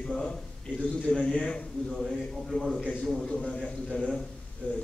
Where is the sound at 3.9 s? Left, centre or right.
Centre.